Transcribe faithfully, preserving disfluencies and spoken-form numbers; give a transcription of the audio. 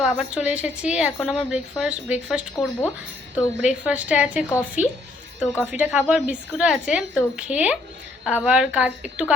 আবার চলে এসেছি, এখন আমার ব্রেকফাস্ট ব্রেকফাস্ট করব। তো ব্রেকফাস্টে আছে কফি, তো কফিটা খাবো আর বিস্কুটও আছে। তো খেয়ে আবার কাজ একটু।